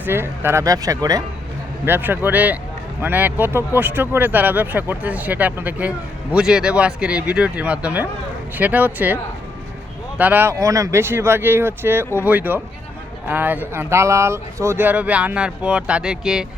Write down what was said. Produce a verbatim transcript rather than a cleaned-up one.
তারা ব্যবসা করে ব্যবসা করে মানে কত কষ্ট করে তারা ব্যবসা করতেছে সেটা আপনাদেরকে বুঝিয়ে দেবো আজকের এই ভিডিওটির মাধ্যমে। সেটা হচ্ছে তারা অনেক বেশিরভাগই হচ্ছে অবৈধ। আর দালাল সৌদি আরবে আনার পর তাদেরকে।